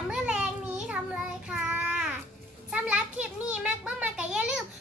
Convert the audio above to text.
มื้อแลงนี้ทำเลยค่ะ สำหรับคลิปนี้มักบ่มักก็อย่าลืม